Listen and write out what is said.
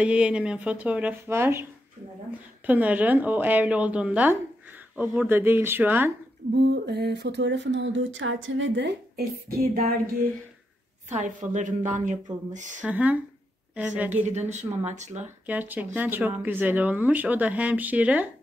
Yeğenimin fotoğrafı var. Pınar'ın. Pınar'ın o evli olduğundan. O burada değil şu an. Bu fotoğrafın olduğu çerçeve de eski dergi sayfalarından yapılmış. Hı hı. Evet. Geri dönüşüm amaçlı. Gerçekten çok güzel olmuş. O da hemşire.